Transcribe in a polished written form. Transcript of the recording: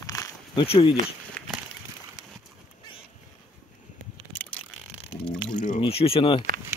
Ну что видишь? Ничего себе она.